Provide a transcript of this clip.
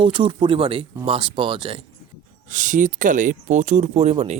প্রচুর পরিমাণে মাছ পাওয়া যায়। শীতকালে প্রচুর পরিমাণে।